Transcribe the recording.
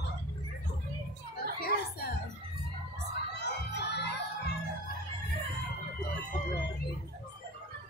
The carousel.